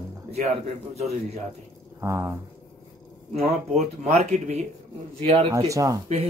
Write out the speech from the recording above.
ज़ियारत पे जरूरी जाते हैं। हाँ, वहाँ बहुत मार्केट भी ज़ियारत के। अच्छा।